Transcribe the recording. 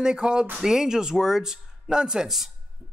They called the angel's words nonsense.